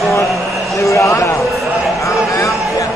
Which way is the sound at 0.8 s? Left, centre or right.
Left.